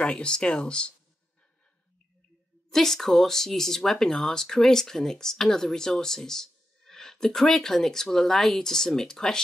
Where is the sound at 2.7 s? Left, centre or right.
Centre.